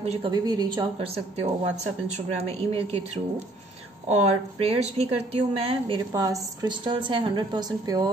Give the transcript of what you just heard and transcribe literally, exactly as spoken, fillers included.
मुझे कभी भी रीच आउट कर सकते हो व्हाट्सएप, इंस्टाग्राम या ईमेल के थ्रू। और प्रेयर्स भी करती हूँ मैं। मेरे पास क्रिस्टल्स हैं hundred percent pure.